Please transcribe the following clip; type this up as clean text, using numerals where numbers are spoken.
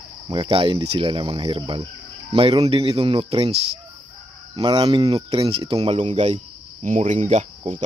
Makakain din sila ng mga herbal. Mayroon din itong nutrients. Maraming nutrients itong malunggay, moringa kung